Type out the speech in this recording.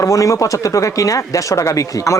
সর্বনিম্ন 75 টাকা কিনা, 150 টাকা বিক্রি। আমার।